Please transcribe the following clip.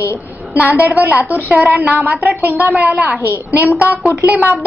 नांदेड व लातूर शहरांना मात्र ठेंगा मिळाला आहे. नेमका कुठले मापदंड?